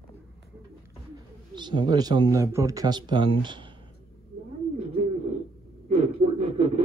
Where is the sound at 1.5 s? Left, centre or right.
Centre.